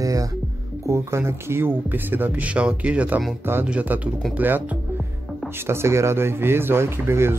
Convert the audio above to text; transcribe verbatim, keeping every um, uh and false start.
É, colocando aqui o P C da Pichau aqui, já tá montado, já tá tudo completo. Está acelerado às vezes, olha que beleza.